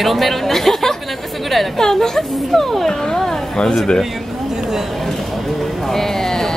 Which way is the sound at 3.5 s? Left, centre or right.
Left.